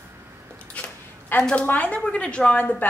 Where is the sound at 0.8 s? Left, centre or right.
Left.